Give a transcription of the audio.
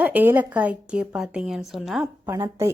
ஏலக்காய்க்கு பார்த்தீங்கன்னு சொன்னால் பணத்தை